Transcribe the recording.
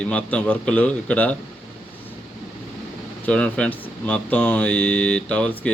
మొత్తం వర్కులు ఇక్కడ చూడండి ఫ్రెండ్స్. మొత్తం ఈ టవల్స్కి.